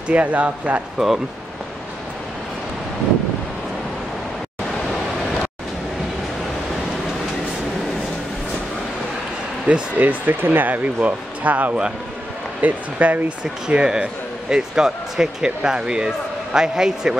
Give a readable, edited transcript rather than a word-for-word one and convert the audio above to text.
DLR platform. This is the Canary Wharf Tower. It's very secure. It's got ticket barriers. I hate it.